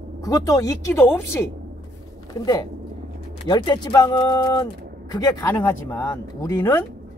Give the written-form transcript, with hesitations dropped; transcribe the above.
그것도 이끼도 없이. 근데 열대지방은 그게 가능하지만 우리는